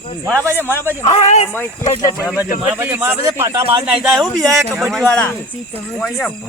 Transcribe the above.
મારા બાજુ, મારા બાજુ, મારા બાજુ, મારા બાજુ, મારા બાજુ, પાટા બહાર નાઈ જાય હું બી કબડ્ડી વાળા.